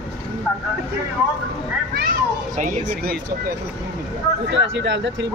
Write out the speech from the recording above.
सही है फिर तो ऐसे ही डाल दे। 3।